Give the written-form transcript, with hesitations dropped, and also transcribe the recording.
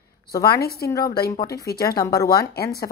So Wernicke syndrome, the important features number 1,